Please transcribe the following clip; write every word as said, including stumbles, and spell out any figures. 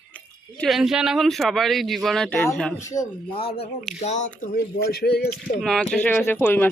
Tension এখন সবারই জীবনে টেনশন। সে মা এখন দাঁত হয়ে বয়স হয়ে গেছে তো। মাছ এসে গেছে, কই মাছ।